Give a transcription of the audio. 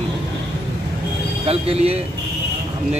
कल के लिए हमने।